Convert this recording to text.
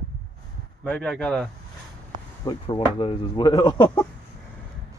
Maybe I gotta look for one of those as well.